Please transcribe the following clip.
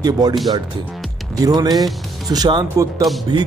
के बॉडीगार्ड थे, जिन्होंने सुशांत को तब भी